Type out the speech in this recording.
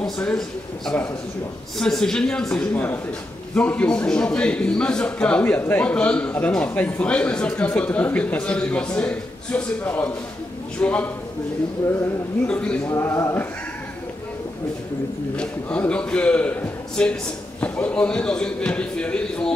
Française. Ah bah ça c'est sûr. C'est génial, c'est génial. Donc ils vont vous chanter une mazurka Ah bah oui, après. bretonne. Ah bah non, après, il faut, vraie mazurka une fois que tu as compris le principe du machin. Sur ces paroles. Je vous rappelle. Hein, donc on est dans une périphérie, disons.